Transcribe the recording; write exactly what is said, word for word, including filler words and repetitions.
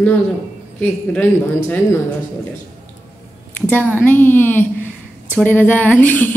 नजाऊ, के कुरा नि भन्छ नि, नजाऊ छोडेर। जाने, छोडेर जाने।